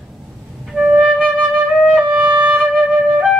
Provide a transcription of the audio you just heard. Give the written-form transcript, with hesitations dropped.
(no speech)